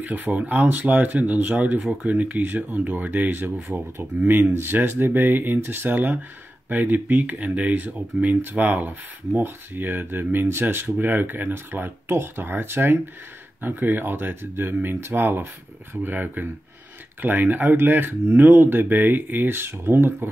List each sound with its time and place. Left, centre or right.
0.0 s speech: right